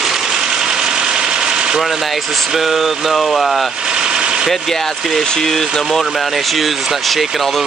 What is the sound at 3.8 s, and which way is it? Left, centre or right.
Vehicle, right.